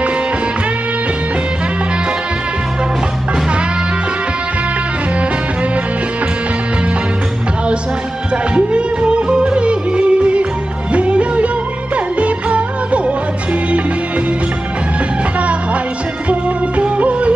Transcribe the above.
高山在雨雾里，也要勇敢地爬过去。大海是风风。